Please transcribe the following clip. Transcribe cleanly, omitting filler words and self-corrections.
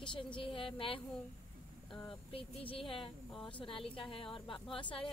किशन जी है, मैं हूँ, प्रीति जी है और सोनालिका है और बहुत सारे।